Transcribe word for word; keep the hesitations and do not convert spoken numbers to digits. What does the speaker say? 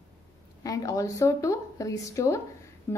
and also to restore.